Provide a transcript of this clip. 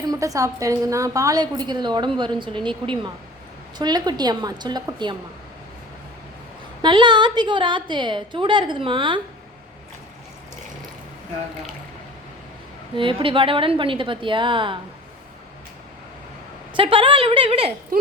மட்டும் சாப்பிட்டேன். எனக்கு நான் பாலே குடிக்கிறதுல உடம்பு வரும்னு சொல்லி. நீ குடிமா. சுள்ளக்குட்டி அம்மா, சுள்ளக்குட்டி அம்மா. நல்லா ஆத்திக்க ஒரு ஆத்து சூடாக இருக்குதுமா. எப்படி வட வடன்னு பண்ணிட்டு பார்த்தியா? சரி பரவாயில்ல, விடு விடு.